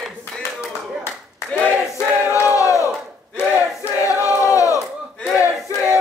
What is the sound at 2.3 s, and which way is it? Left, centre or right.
Battle cry, left.